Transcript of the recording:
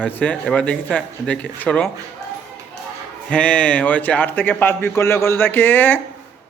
হয়েছে। এবার দেখি, দেখি সরো। হ্যাঁ, হয়েছে। 8 থেকে 5 বিয়োগ করলে কত থাকে?